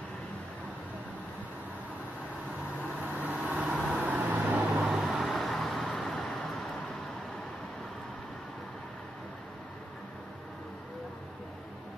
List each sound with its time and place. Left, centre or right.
3.0 s vehicle: centre
4.8 s vehicle: centre